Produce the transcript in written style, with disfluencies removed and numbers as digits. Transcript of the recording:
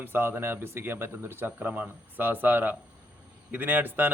സാധന അഭ്യസിക്കാൻ പറ്റുന്നൊരു ചക്രമാണ് സഹസ്രാര. ഇതിനെ അടിസ്ഥാന.